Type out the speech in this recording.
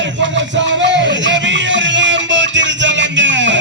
அருகம்பு திருசலங்க.